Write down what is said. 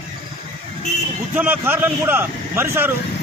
ఉద్యమకారులను కూడా మరిశారు.